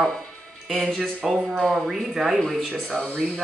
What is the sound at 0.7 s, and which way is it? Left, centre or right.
Music, centre.